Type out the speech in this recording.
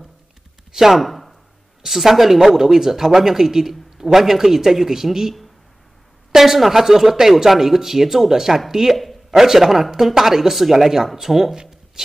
像13块0毛5的位置，它完全可以跌，完全可以再去给新低。但是呢，它只要说带有这样的一个节奏的下跌，而且的话呢，更大的一个视角来讲，从